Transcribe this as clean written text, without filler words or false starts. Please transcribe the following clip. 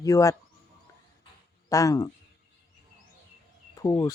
ยวด ตั้ง ผู้